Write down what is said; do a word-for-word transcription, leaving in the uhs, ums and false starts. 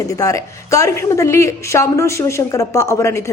ಎಂದಿದ್ದಾರೆ. ಕಾರ್ಯಕ್ರಮದಲ್ಲಿ ಶಾಮನೂರ್ ಶಿವಶಂಕರಪ್ಪ ಅವರ ನಿಧನ.